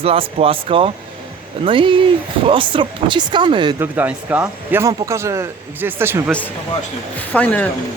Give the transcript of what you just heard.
Las płasko. No i ostro pociskamy do Gdańska. Ja wam pokażę, gdzie jesteśmy, bo jest No właśnie. fajny.